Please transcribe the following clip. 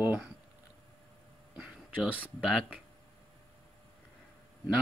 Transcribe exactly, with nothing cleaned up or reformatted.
Just back. Now.